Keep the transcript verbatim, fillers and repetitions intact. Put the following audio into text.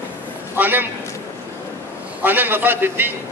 Annem annem vefat etti.